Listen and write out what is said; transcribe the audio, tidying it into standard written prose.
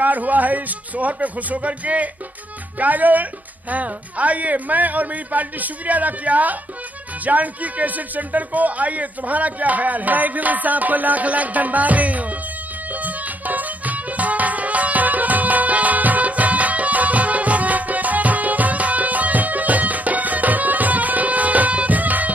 हुआ है इस सोहर पे खुश होकर के। काजल, हाँ। आइए, मैं और मेरी पार्टी शुक्रिया अदा किया जानकी कैसेट सेंटर को। आइए, तुम्हारा क्या ख्याल है? मैं भी उन साहब को लाख लाख धन्यवाद रही हूँ।